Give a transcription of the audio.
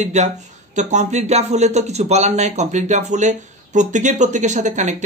Graph. তো complete graph হলে তো কিছু বলার নাই, কমপ্লিট গ্রাফ হলে প্রত্যেকেই প্রত্যেকের সাথে কানেক্টেড।